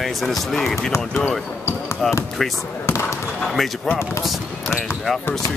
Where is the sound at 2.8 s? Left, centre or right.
Left.